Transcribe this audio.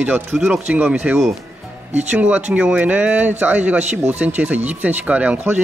두드럭 징거미 새우. 이 친구 같은 경우에는 사이즈가 15cm에서 20cm가량 커진.